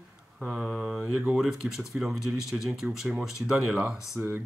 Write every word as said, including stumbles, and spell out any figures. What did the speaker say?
E, Jego urywki przed chwilą widzieliście dzięki uprzejmości Daniela z